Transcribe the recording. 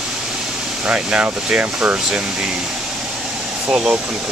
Right now the damper is in the full open